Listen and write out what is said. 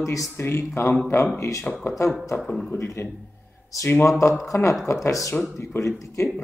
স্ত্রী, কাম টাম এইসব কথা উত্থাপন করিলেন। শ্রীম তৎক্ষণাৎ কথার স্রোত বিপরীত দিকে।